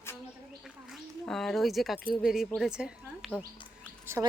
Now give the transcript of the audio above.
আর ওই যে কাকিও বেরিয়ে পড়েছে। তো সবাই।